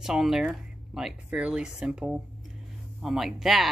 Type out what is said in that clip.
It's on there, like fairly simple, like that.